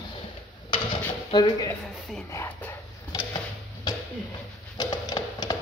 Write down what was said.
Hope you guys have seen that.